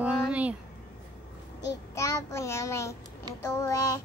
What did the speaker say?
Ayo. Kita punya main tuwe.